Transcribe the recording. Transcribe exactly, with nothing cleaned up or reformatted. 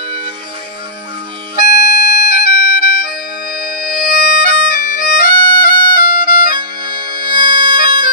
(no speech)